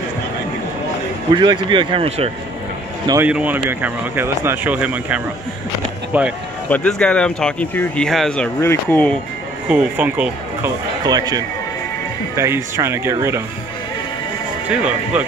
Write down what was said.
Would you like to be on camera, sir? No, you don't want to be on camera. Okay, let's not show him on camera. But this guy that I'm talking to, he has a really cool Funko collection that he's trying to get rid of. See, look.